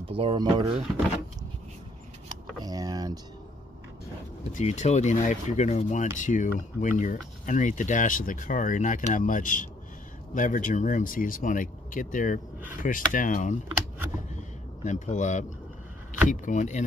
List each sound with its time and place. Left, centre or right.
0.1 s speech: right
2.6 s speech: centre
4.5 s speech: left
14.9 s speech: left